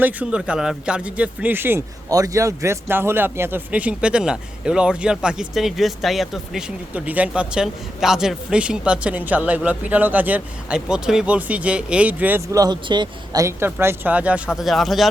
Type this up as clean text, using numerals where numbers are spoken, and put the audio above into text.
অনেক সুন্দর কালার। আর কাজের যে finishing, original dress না হলে আপনি এত ফিনিশিং পেতেন না। এগুলো অরিজিনাল পাকিস্তানি ড্রেস, তাই এত ফিনিশিংযুক্ত ডিজাইন পাচ্ছেন, কাজের ফিনিশিং পাচ্ছেন ইনশাল্লাহ। এগুলো পিটানো কাজের। আমি প্রথমেই বলছি যে এই ড্রেসগুলো হচ্ছে এক একটার প্রাইস 6000, 7000, 8000।